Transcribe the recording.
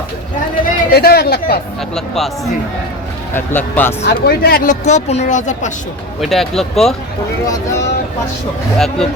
এটাও 1 লাখ 5। 1 লাখ 5, 1 লাখ 5। আর ওইটা 1,15,500। ওইটা 1 লক্ষ 15,500। 1 লক্ষ।